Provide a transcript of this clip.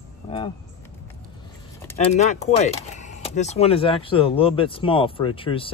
Well, and not quite. This one is actually a little bit small for a true